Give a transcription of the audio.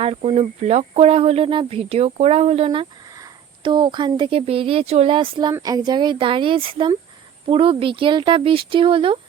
আর কোনো ব্লগ করা হলো না, ভিডিও করা হলো না। তো ওখান থেকে বেরিয়ে চলে আসলাম, এক জায়গায় দাঁড়িয়েছিলাম, পুরো বিকেলটা বৃষ্টি হলো।